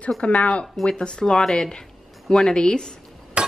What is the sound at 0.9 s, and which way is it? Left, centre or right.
A woman's voice, left.